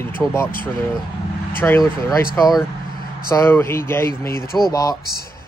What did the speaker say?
A toolbox for the trailer for the race car. So he gave me the toolbox.